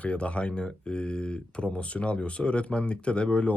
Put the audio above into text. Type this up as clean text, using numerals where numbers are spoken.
Ya da aynı promosyonu alıyorsa öğretmenlikte de böyle.